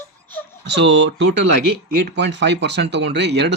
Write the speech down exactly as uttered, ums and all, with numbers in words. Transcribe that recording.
So total ಆಗಿ eight point five percent ತೊಗೊಂಡ್ರೆ ಎರಡು.